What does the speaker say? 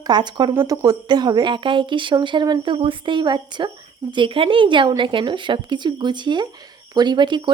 কাজকর্ম তো করতে হবে। একা একই সংসার মানে তো বুঝতেই পারছো, যেখানেই যাও না কেন সব কিছু গুছিয়ে পরিপাটি।